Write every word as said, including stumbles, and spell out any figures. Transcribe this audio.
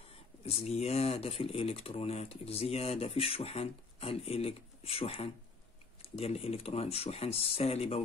زيادة في الإلكترونات، زيادة في الشحن، الشحن ديال الإلكترونات، الشحن السالبة.